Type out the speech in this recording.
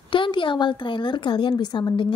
Dan di awal trailer kalian bisa mendengar